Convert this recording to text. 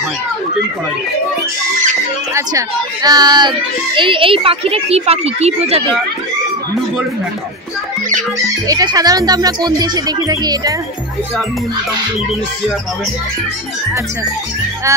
হয় না, টেম করা যায়। আচ্ছা, এই পাখিটা কি পাখি, কি প্রজাতির? Blue gold macaw. এটা সাধারণত আমরা কোন দেশে দেখে থাকি এটা? এটা আপনি মোটামুটি ইন্দোনেশিয়া পাবেন। আচ্ছা।